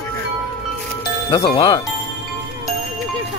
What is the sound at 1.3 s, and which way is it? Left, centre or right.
Speech, centre.